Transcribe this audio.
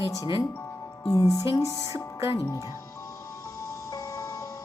지는 인생 습관입니다.